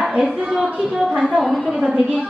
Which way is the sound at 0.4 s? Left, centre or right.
Centre.